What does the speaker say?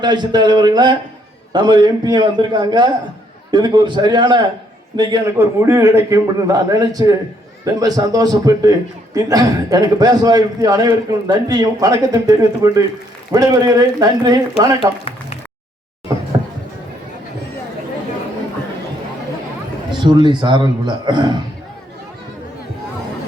ஆட்சித் தலைவர்களை நம்ம எம்பியை வந்திருக்காங்க. இதுக்கு ஒரு சரியான இன்னைக்கு எனக்கு ஒரு முடிவு கிடைக்கும் நான் நினைச்சு ரொம்ப சந்தோஷப்பட்டு எனக்கு பேச வாய்ப்பு அனைவருக்கும் நன்றியும் வணக்கத்தையும் தெரிவித்துக் கொண்டு விடைபெறுகிறேன். நன்றி, வணக்கம். சுருளி சாரல் விழா.